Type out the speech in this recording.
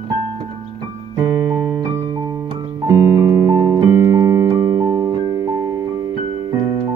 (no speech)